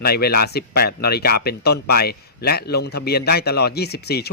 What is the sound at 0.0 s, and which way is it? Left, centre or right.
Speech, left.